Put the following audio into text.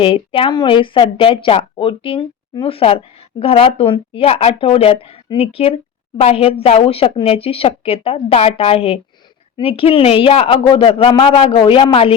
त्यामुळे सध्याच्या वोटिंगनुसार घरातून या आठवड्यात निखिल बाहेर जाऊ शकण्याची शक्यता दाट आहे. निखिलने या अगोदर रमा राघव या मालिकेत.